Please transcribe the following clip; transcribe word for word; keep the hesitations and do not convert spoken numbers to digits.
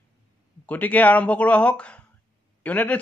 গতিকে আৰম্ভ কৰোঁ আহক। ইউনাইটেড।